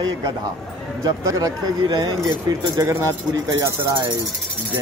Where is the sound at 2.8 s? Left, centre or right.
Right.